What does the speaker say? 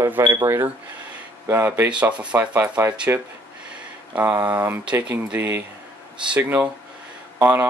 Vibrator based off a 555 chip. Taking the signal on.